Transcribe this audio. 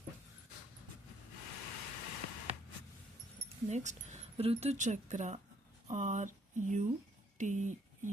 Next, Rutuchakra, RUTU.